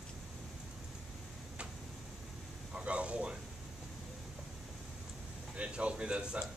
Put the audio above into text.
I've got a hole in it. And it tells me that